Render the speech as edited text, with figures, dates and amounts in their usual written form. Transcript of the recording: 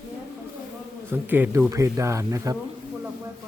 สังเกตดูเพดานนะครับ